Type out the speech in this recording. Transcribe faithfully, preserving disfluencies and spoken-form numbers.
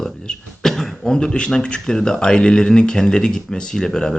Alabilir. on dört yaşından küçükleri de ailelerinin kendileri gitmesiyle beraber.